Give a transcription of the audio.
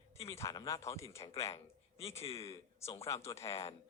ที่มีฐานอำนาจท้องถิ่นแข็งแกร่ง นี่คือ สงครามตัวแทน